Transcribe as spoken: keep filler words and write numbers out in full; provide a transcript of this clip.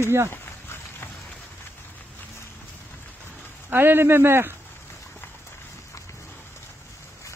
Bien. Allez les mémères.